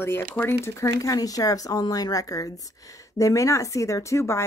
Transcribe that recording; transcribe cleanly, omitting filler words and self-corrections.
According to Kern County Sheriff's online records, they may not see their two